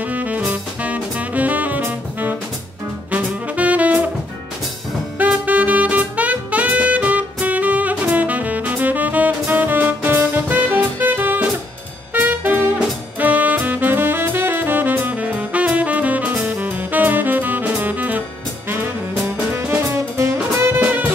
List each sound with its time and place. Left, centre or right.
0.0 s music: right
3.1 s saxophone: right
5.2 s saxophone: right
12.1 s music: right
13.2 s saxophone: right
19.5 s music: right
20.8 s music: right